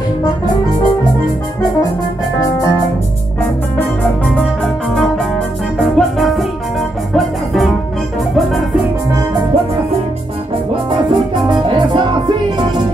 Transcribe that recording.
Vuelta así, vuelta así, vuelta así, vuelta así, vuelta así, eso así.